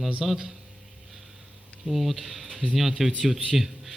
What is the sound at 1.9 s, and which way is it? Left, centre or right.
Speech, centre.